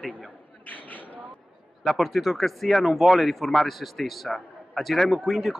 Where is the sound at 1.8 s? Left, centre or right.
Centre.